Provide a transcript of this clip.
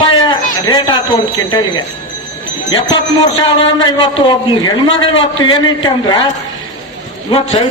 Rate ಆತು ಒಂದು ಕ್ವಿಂಟಲ್ಗೆ. 73,000 ಅಂದ್ರೆ ಇವತ್ತು ಒಬ್ಬ ಹೆಣ್ಮಗಳು ಇವತ್ತು ಏನೈತೆ ಅಂದ್ರೆ ಇವತ್ತು.